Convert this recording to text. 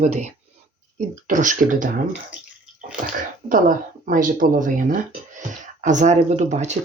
Води. І трошки додам. Отак. Дала майже половина. А зараз буду бачити.